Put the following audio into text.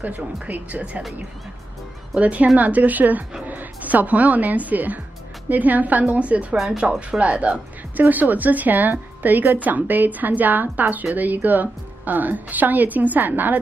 各种可以折起来的衣服吧。我的天呐，这个是小朋友 Nancy 那天翻东西突然找出来的。这个是我之前的一个奖杯，参加大学的一个商业竞赛拿了。